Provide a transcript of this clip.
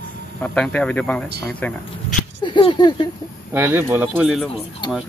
Matang te video abang le pangcheng na. Lali bo lapu lilo bo. Ma.